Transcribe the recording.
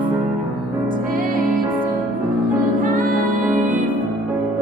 New day, it's a new life.